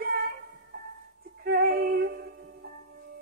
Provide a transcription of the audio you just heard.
To crave.